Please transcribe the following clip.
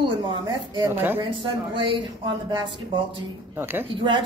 In Monmouth, and my grandson played on the basketball team. Okay. He graduated.